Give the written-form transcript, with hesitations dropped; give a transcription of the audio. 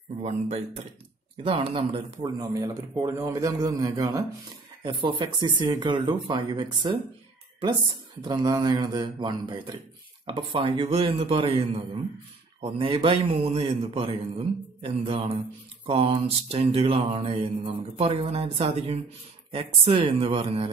1/3. ഇതാണ് നമ്മുടെ ഒരു പോളിനോമിയൽ. അപ്പോൾ ഒരു പോളിനോമിയൽ നമുക്ക് തന്നേക്കാണ് f of x is equal to 5x plus എത്ര എന്താ തന്നേക്കണത്? 1/3. അപ്പൊ 5 എന്ന് പറയുന്നതും 1/3 എന്ന് പറയുന്നതും എന്താണ്? കോൺസ്റ്റന്റുകളാണ് എന്ന് നമുക്ക് പറയുവാനായിട്ട് സാധിക്കും. എക്സ് എന്ന് പറഞ്ഞാൽ